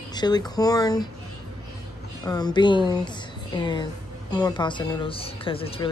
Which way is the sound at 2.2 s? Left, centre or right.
Centre.